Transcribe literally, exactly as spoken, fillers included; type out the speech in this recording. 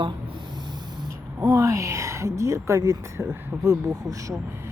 Ой, дірка від вибуху, що.